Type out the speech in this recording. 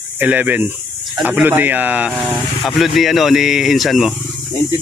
11. Upload Ano naman? ni insan mo. 90.